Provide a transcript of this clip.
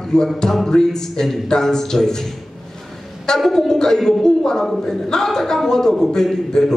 Your tambourines and dance joyfully. Hebu kumbuka hivyo, Mungu anakupenda. Na hata kama watu hawakupendi, mpendo.